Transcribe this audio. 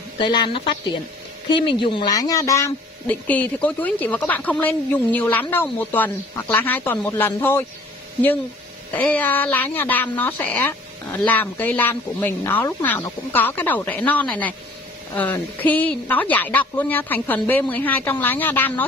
Cây lan nó phát triển. Khi mình dùng lá nha đam định kỳ thì cô chú anh chị và các bạn không nên dùng nhiều lắm đâu, một tuần hoặc là 2 tuần một lần thôi. Nhưng cái lá nha đam nó sẽ làm cây lan của mình nó lúc nào nó cũng có cái đầu rễ non này này. Khi nó giải độc luôn nha, thành phần B12 trong lá nha đam nó.